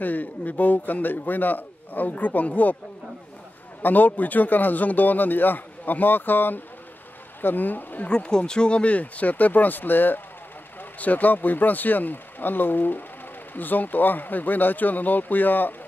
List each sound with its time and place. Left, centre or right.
0.0 s a man's voice: left
3.8 s a man's voice: left
8.1 s speech: left
10.8 s a man's voice: left